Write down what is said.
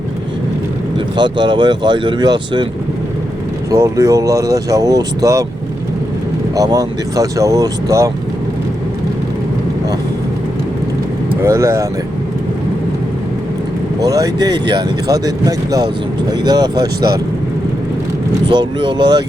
Dikkat, arabayı kaydırmayasın. Zorlu yollarda Şavo ustam. Aman dikkat Şavo ustam. Ah. Öyle yani. Kolay değil yani. Dikkat etmek lazım saygıdeğer arkadaşlar. Zorlu yollara.